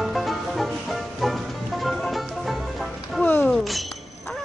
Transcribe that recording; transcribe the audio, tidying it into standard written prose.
Whoa.